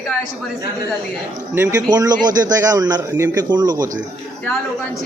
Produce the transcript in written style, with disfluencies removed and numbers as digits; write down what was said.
काय अशी परिस्थिती झाली आहे. नेमके कोण लोक होते ते काय म्हणणार? नेमके कोण लोक होते? त्या लोकांची.